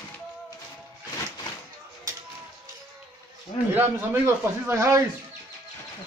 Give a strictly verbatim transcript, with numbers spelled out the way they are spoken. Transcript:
Mira, mis amigos, pues así dejáis.